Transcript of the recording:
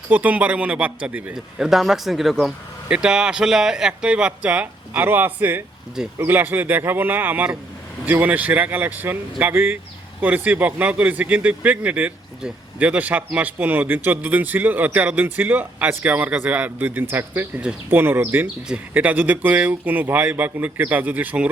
প্রথমবারে মনে বাচ্চা দিবে। এর দাম রাখছেন কিরকম? এটা আসলে একটাই বাচ্চা, আরো আছে, ওগুলো আসলে দেখাবো না। আমার জীবনের সেরা কালেকশন, গাভী করেছি, বকনাও করেছি, কিন্তু প্রেগনেন্টের যেহেতু 7 মাস 15 দিন, 14 দিন ছিল, 13 দিন ছিল, আজকে আমার কাছে আর 2 দিন থাকতে 15 দিন। এটা যদি কেউ কোনো ভাই বা কোনো ক্রেতা যদি সংগ্রহ